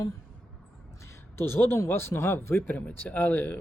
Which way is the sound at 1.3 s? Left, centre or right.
Left.